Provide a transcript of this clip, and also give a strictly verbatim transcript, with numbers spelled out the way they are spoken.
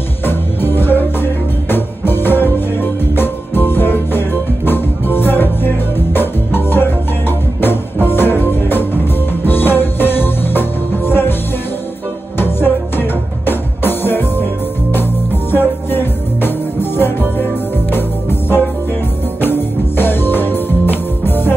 Searching, searching, searching, searching, searching, searching, searching, searching, searching, searching, searching, searching, searching, searching.